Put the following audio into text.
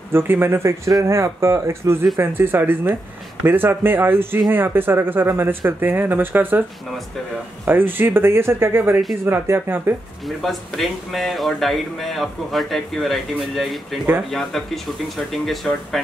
जो कि मैन्युफैक्चरर हैं आपका एक्सक्लूसिव फैंसी साड़ीज़ में। मेरे साथ में आयुष जी हैं, यहाँ पे सारा का सारा मैनेज करते हैं। नमस्कार सर। नमस्ते भैया। आयुष जी बताइए सर, क्या क्या वैरायटीज़ बनाते हैं आप यहाँ पे? मेरे पास प्रिंट में और डाइड में आपको हर टाइप की वैरायटी मिल जाएगी। प्रिंट और यहाँ तक कि शूटिंग शर्टिंग के शर्ट।